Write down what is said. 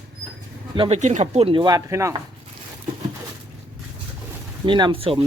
ลงไปกินข้าวปุ้นอยู่วัดพี่น้อง มีน้ำส้ม